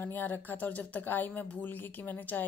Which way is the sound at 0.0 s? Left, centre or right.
Left.